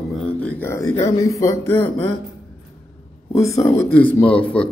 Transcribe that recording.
Man, they got me fucked up, man. What's up with this motherfucker?